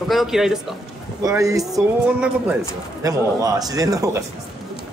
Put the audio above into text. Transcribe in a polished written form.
都会は嫌いですか？都会、そんなことないですよ。でもまあ自然の方が好きです。